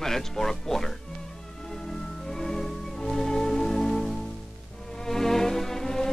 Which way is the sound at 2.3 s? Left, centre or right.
Centre.